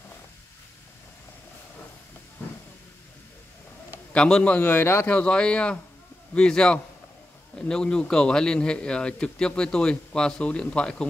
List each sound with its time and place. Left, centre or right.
2.4 s hiss: left
4.1 s a man's voice: centre
4.6 s speech: left
5.1 s a man's voice: centre